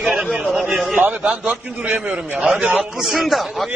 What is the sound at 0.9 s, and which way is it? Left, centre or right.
Speech, right.